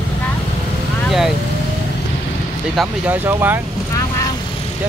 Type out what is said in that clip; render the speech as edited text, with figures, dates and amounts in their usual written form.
Cái gì? Đi tắm đi cho số bán. Không không. Chứ.